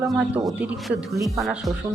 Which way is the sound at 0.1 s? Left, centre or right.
Centre.